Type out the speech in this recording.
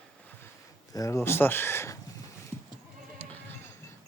Değerli dostlar.